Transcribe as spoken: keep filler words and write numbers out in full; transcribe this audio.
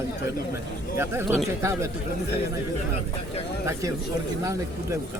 Te różne. Ja też mam ciekawe, tylko muszę je najpierw znaleźć. Takie w oryginalnych pudełkach.